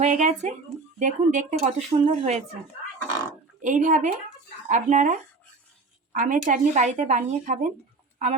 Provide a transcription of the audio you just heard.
হয়ে গেছে, দেখুন দেখতে কত সুন্দর হয়েছে। এইভাবে আপনারা আমের চাটনি বাড়িতে বানিয়ে খাবেন। আমার।